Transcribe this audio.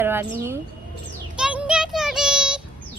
કરવાની.